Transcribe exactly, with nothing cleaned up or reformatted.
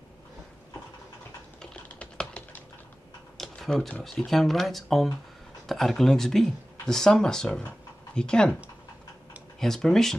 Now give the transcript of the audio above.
Photos. He can write on the ArcoLinux B, the Samba server. He can. He has permission.